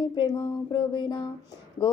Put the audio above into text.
প্রেম প্রবীণা।